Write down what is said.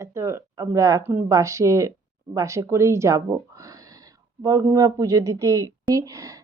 তো আমরা এখন বাসে বাসে করেই যাব। বর্গভীমা পুজো দিতে।